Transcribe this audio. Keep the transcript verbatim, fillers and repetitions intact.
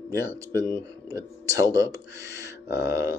Yeah, it's been, it's held up. Uh,